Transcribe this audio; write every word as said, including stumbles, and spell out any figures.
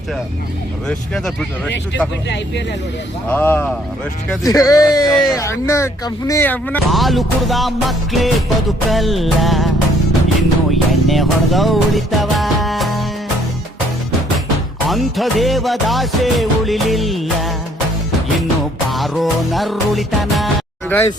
ರೆಸ್ಟ್ಗೆ ಅಂತ ಬಿಟ್ಟು ರೆಸ್ಟ್ ತಗೊಂಡು ಹಾ ರೆಸ್ಟ್ಗೆ. ಅಣ್ಣ ಕಂಪ್ನಿ ಅಮ್ಮನ. ಹಾಲು ಕುಡ್ದ ಮಕ್ಳೇ ಬದುಕಲ್ಲ, ಇನ್ನು ಎಣ್ಣೆ ಹೊಡೆದ ಉಳಿತವ. ಅಂಥ ದೇವದಾಸೆ ಉಳಿಲಿಲ್ಲ, ಇನ್ನು ಬಾರೋ ನರ್ರುಳಿತನ. ಗೈಸ್.